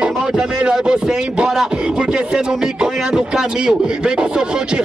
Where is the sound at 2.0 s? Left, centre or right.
Centre.